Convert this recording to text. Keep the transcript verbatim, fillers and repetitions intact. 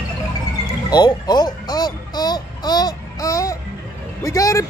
Oh, oh, oh, oh, oh, oh. We got it,